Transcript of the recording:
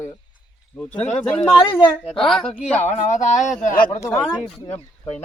લોચો તો જમીન મારી છે. એ તો આ તો કી આવા ને આવા તો આયા છે. આપણે તો ભાઈથી.